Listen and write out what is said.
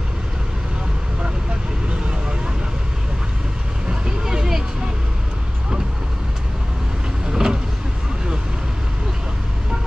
Ждите женщину.